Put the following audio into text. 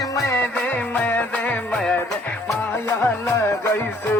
মায়া রে মায়া রে মায়া রে মায়া লাগাইছে।